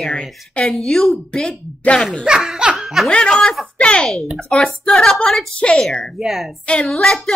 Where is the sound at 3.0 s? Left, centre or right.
Centre.